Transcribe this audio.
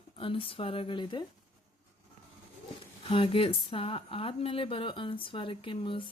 ಅನುಸ್ವಾರಗಳಿದೆ. ಹಾಗೆ ಸಾ ಆದ್ಮೇಲೆ ಬರೋ ಅನುಸ್ವಾರಕ್ಕೆ ಮ.